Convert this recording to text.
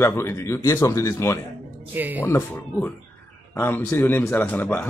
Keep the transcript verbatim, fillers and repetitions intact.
You hear something this morning. Yeah, yeah. Wonderful, good. Um, you say your name is Alassana Ba.